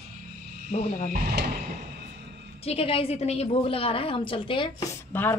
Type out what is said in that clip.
भोग लगा दो। ठीक है गाइस, इतने ये भोग लगा रहा है, हम चलते हैं बाहर।